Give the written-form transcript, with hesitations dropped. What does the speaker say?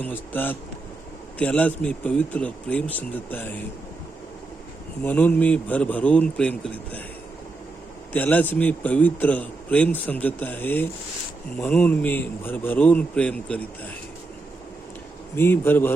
समजतात, त्यालाच मी पवित्र प्रेम समजत आहे, म्हणून मी भरभरून प्रेम करीत आहे. त्यालाच मी पवित्र प्रेम समजत आहे, म्हणून मी भरभरून प्रेम करीत आहे. मी भरभरून.